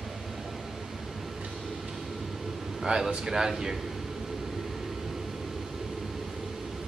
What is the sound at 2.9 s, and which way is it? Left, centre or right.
Speech, right.